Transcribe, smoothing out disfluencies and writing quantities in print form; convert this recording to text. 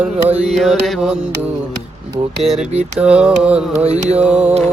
রইও রে বন্ধু, বুকের ভিতর রইও।